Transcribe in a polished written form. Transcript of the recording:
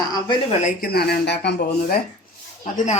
അവൽ വിളയിക്കുന്നതാണ് ഉണ്ടാക്കാൻ പോകുന്നത്. അതിന്.